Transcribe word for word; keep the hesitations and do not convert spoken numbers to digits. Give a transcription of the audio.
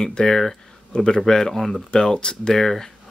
There, a little bit of red on the belt there.